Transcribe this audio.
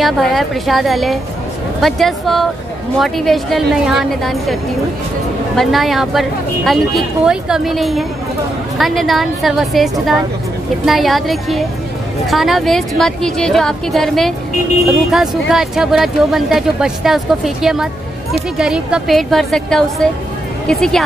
यहाँ भरा है प्रसादालय, but just for motivational मैं यहाँ अन्नदान करती हूँ, वरना यहाँ पर अन्न की कोई कमी नहीं है। अन्नदान सर्वश्रेष्ठ दान, इतना याद रखिए। खाना वेस्ट मत कीजिए। जो आपके घर में रूखा सूखा अच्छा बुरा जो बनता है, जो बचता है उसको फेंकिए मत। किसी गरीब का पेट भर सकता है उससे, किसी की।